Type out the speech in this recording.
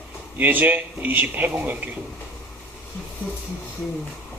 예제 28번 갈게요.